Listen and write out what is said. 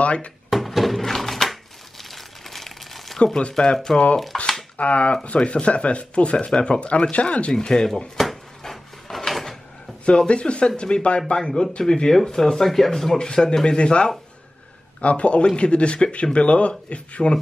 Like a couple of spare props, sorry, full set of spare props and a charging cable. So this was sent to me by Banggood to review, so thank you ever so much for sending me this out. I'll put a link in the description below if you want to